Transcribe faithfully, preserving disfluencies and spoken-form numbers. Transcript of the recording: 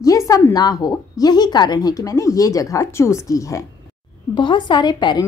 ये सब ना हो, यही कारण है कि मैंने ये जगह चूज़ की है। बहुत सारे पेरेंट्स।